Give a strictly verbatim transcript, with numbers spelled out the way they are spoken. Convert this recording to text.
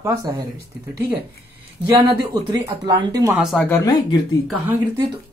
शहर स्थित है, ठीक है। यह नदी उत्तरी अटलांटिक महासागर में गिरती, कहाँ गिरती है? तो